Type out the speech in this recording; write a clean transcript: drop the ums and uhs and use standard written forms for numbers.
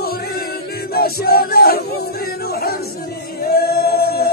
اللي ما شاله مؤمن وحزني.